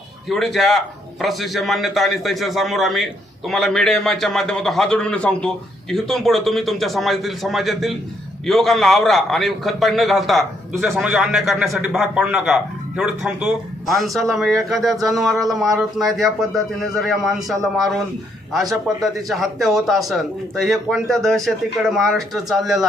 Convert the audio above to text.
एवढीच ह्या प्रशासकीय मान्यता आणि त्याच्या समोर आम्ही तुम्हाला मीडियाच्या माध्यमातून हात जोडून सांगतो की इथून पुढे तुम्ही तुमच्या समाजातील युवकांना आवरा आणि खतपाणी न घालता दुसऱ्या समाजावर अन्याय करण्यासाठी भाग पाडू नका. एवढं थांबतो. माणसाला म्हणजे एखाद्या जनावराला मारत नाहीत या पद्धतीने जर या माणसाला मारून अशा पद्धतीची हत्या होत असेल तर हे कोणत्या दहशतीकडे महाराष्ट्र चाललेला?